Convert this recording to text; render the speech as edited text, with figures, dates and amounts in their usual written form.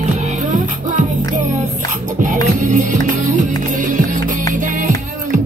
Like this.